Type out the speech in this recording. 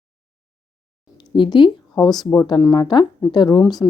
ఇది house boat అన్నమాట. అంటే రూమ్స్.